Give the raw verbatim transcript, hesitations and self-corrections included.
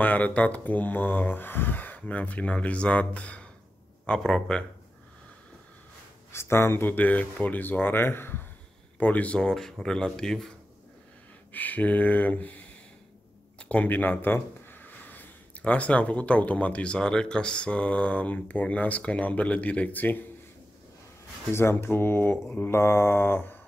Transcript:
Mai arătat cum uh, mi-am finalizat aproape standul de polizoare, polizor relativ și combinată. Asta am făcut automatizare ca să pornească în ambele direcții. De exemplu, la